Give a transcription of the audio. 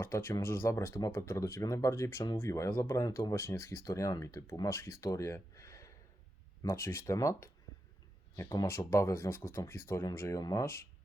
Warsztacie możesz zabrać tę mapę, która do Ciebie najbardziej przemówiła. Ja zabrałem tą właśnie z historiami, typu masz historię na czyjś temat, jaką masz obawę w związku z tą historią, że ją masz.